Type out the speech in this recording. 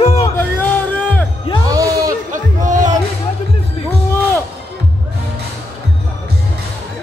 بياري.